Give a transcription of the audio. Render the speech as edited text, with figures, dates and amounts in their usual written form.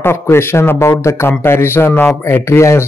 Lot of question about the comparison of Atria